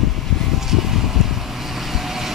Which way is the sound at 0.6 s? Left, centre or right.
Centre.